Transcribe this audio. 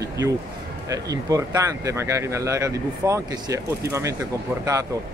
Più importante magari nell'area di Buffon, che si è ottimamente comportato.